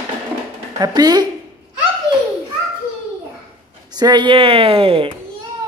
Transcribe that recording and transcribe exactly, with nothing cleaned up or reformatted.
Happy? Happy. Happy. Say yeah. Yeah.